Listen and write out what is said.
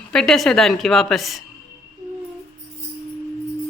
పెట్టేసేదానికి వాపస్.